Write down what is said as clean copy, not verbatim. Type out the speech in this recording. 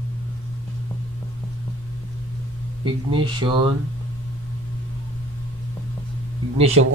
Ignition.